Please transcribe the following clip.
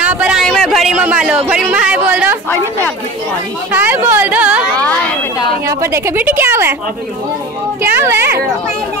यहाँ पर आए हुए बड़ी मम्मा लोग। बड़ी मम्मा हाय बोल दो, हाय बोल दो। यहाँ पर देखे बेटी क्या हुआ है, क्या हुआ है?